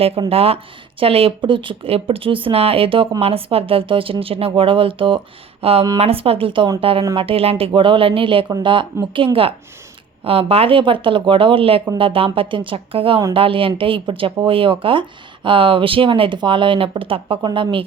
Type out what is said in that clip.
లేకుండా చాలా ఎప్పుడు ఎప్పుడు చూసినా ఏదో ఒక మనస్పర్ధలతో, చిన్న చిన్న గొడవలతో, మనస్పర్ధలతో ఉంటారన్నమాట. ఇలాంటి గొడవలన్నీ లేకుండా, ముఖ్యంగా భార్యాభర్తల గొడవలు లేకుండా దాంపత్యం చక్కగా ఉండాలి అంటే ఇప్పుడు చెప్పబోయే ఒక విషయం అనేది ఫాలో అయినప్పుడు తప్పకుండా మీ